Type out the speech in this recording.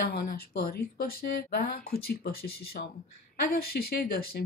دهانش باریک باشه و کوچیک باشه شیشامون. اگر شیشه داشتیم.